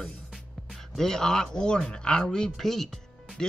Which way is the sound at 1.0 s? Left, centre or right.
Centre.